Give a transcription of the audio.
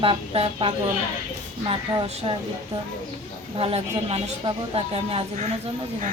বাপটা পাগল, মাটা অসহায় বৃদ্ধ। ভালো একজন মানুষ পাবো, তাকে আমি আজীবনের জন্য জীবন।